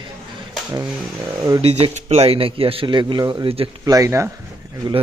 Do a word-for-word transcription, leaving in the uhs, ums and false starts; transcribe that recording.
Reject ply নাকি, আসলে এগুলো রিজেক্ট প্লাই না, এগুলো।